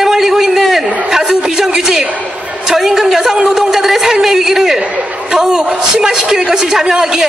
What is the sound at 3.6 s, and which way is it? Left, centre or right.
A man's voice, centre.